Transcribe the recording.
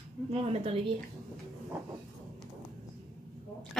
Bon, on va mettre dans l'évier.